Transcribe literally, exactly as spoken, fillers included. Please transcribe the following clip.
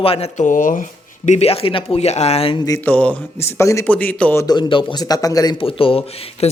Na to. Bibiakin na po yan dito. Pag hindi po dito, doon daw po. Kasi tatanggalin po ito.